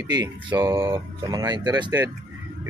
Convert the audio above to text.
So sa mga interested,